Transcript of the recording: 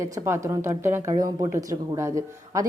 எச்ச பாத்திரம் தட்டெல்லாம் கழுவாம போட்டு வச்சிருக்கக்கூடாது. அதே.